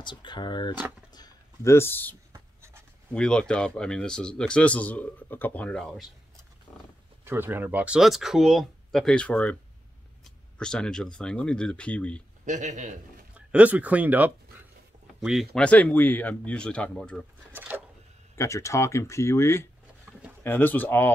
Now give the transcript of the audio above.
Lots of cards. This we looked up. I mean, this is a couple hundred dollars, $200 or $300. So that's cool. That pays for a percentage of the thing. Let me do the Peewee. And this we cleaned up. When I say we, I'm usually talking about Drew. Got your talking Peewee. And this was all.